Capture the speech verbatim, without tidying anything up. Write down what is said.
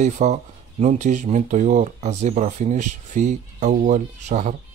كيف ننتج من طيور الزبرا فينش في أول شهر.